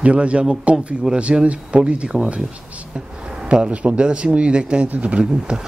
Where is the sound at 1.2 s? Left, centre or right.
Right.